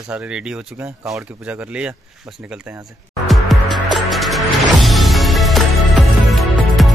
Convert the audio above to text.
सारे रेडी हो चुके हैं, कांवड़ की पूजा कर ली है, बस निकलते हैं यहाँ से।